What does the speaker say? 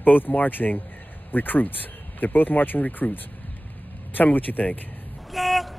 Both marching recruits. They're both marching recruits. Tell me what you think.